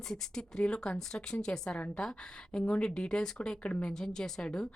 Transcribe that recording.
63లో construction చేశారంట. ఇంకోండి details కూడా ఇక్కడ మెన్షన్ చేశాడు.